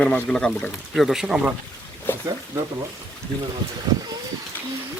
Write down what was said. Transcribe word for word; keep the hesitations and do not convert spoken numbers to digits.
মাছগুলো কাটলে দেখো। প্রিয় দর্শক, আমরা ডিমের মাছগুলো।